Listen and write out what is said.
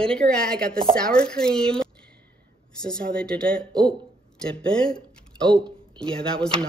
Vinaigrette, I got the sour cream. This is how they did it. Oh, dip it. Oh, yeah, that was not.